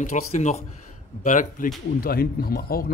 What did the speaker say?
Trotzdem noch Bergblick und da hinten haben wir auch noch.